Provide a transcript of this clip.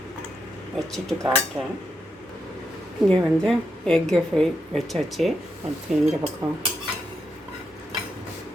வச்சுட்டு காட்டுறேன். இங்கே வந்து எக்கு ஃப்ரை வச்சாச்சு. அடுத்து இந்த பக்கம்.